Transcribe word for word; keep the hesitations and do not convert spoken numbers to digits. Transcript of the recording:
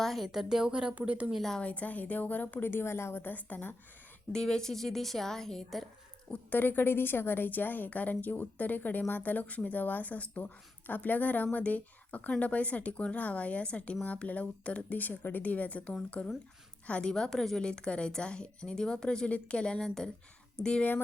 आहे तर देवघरापुढे तुम्ही लावायचा आहे. देवघरापुढे दिवा लावत असताना दिव्याची जी दिशा आहे तर उत्तरेकडे दिशा करायची आहे, कारण की उत्तरेकडे माता लक्ष्मीचा वास असतो. आपल्या घरामध्ये अखंड पैसा टिकून राहावा यासाठी मग आपल्याला उत्तर दिशेकडे दिव्याचं तोंड करून हा दिवा प्रज्वलित करायचा आहे. आणि दिवा प्रज्वलित केल्यानंतर दिव्यामध्ये.